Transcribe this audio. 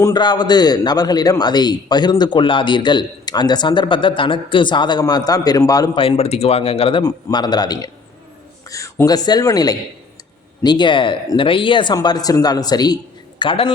மூன்றாவது நபர்களிடம் அதை பகிர்ந்து கொள்ளாதீர்கள். அந்த சந்தர்ப்பத்தை தனக்கு சாதகமாக தான் பெரும்பாலும் பயன்படுத்திக்குவாங்கங்கிறத மறந்துடாதீங்க. உங்கள் செல்வ நிலை, நீங்கள் நிறைய சம்பாதிச்சிருந்தாலும் சரி, கடன்.